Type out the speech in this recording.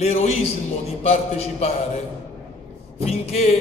L'eroismo di partecipare finché